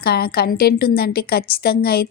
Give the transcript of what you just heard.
Content ఉందంటే ఖచ్చితంగా.